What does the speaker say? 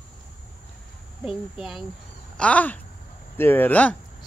20 años. Ah, ¿de verdad?